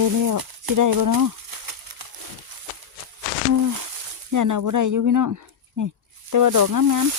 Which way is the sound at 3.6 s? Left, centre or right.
Right.